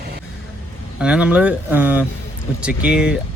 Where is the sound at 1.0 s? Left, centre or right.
Centre.